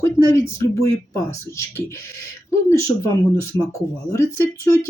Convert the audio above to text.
Хоч навіть з любої пасочки. Головне, щоб вам воно смакувало. Рецепт цього.